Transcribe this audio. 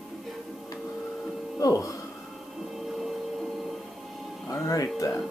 Oh. Alright then.